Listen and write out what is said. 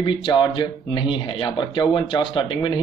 भी चार्ज नहीं है, यहाँ पर Q1 charge starting में नहीं।